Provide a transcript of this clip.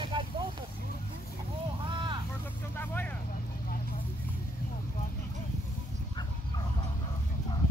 Pegar de volta. Porra! Forçou porque não tava olhando.